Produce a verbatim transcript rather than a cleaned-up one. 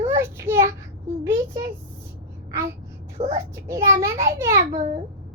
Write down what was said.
ঠুস করে বিশেষ আর ঠুস করে মেরে দেবো।